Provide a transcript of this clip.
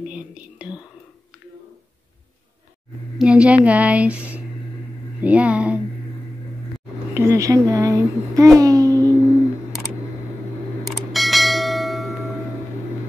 Yan dito. Yan siya guys. Ayan. Ito na siya guys. Bye!